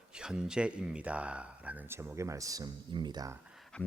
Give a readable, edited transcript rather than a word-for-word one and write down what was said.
현재입니다. 라는 제목의 말씀입니다.